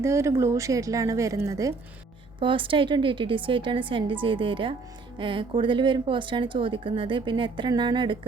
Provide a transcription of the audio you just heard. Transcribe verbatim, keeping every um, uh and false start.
ഇത് ഒരു ബ്ലൂ ഷെയ്ഡിലാണ് വരുന്നത്. പോസ്റ്റായിട്ടും D T D C ആയിട്ടാണ് സെൻഡ് ചെയ്ത് തരിക. കൂടുതൽ പേരും പോസ്റ്റാണ് ചോദിക്കുന്നത്. പിന്നെ എത്ര എണ്ണമാണ് എടുക്കുന്നത്.